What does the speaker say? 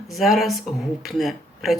Зараз гупне.